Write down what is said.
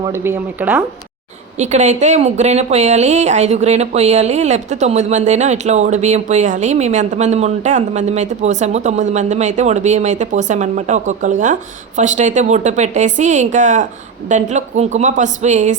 ఒడిబియ్యం. ఇక్కడైతే ముగ్గురైనా పోయాలి, ఐదుగురైనా పోయాలి, లేకపోతే 9 మంది అయినా ఇట్లా ఒడిబియ్యం పోయాలి. మేము ఎంతమంది ఉంటే అంతమంది అయితే పోసాము. 9 మంది అయితే ఒడిబియ్యం అయితే పోసామన్నమాట ఒక్కొక్కరుగా. ఫస్ట్ అయితే బొట్టు పెట్టేసి ఇంకా దాంట్లో కుంకుమ పసుపు వేసి.